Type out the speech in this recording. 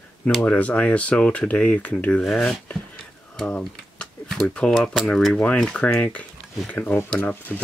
know it as ISO today, you can do that. If we pull up on the rewind crank, you can open up the